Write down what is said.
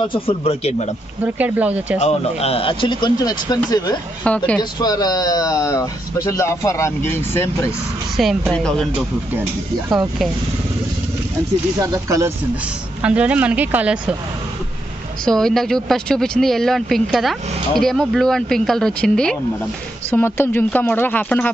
Also full brocade, madam. Brocade blouse అవును. వచ్చేస్తుంది. Actually కొంచెం expensive. Just for special offer I'm giving same price. Same price. 3250 అండి. Okay. And see, these are the colours in this. అందులోనే మనకి colours. So ఇందాక first చూపించింది yellow and pink కదా, ఇదేమో blue and pink colour వచ్చింది. అవును మేడం. సో మొత్తం jhumka model, half and half.